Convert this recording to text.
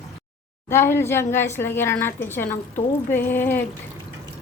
Dahil dyan guys, lagyan na natin siya ng tubig.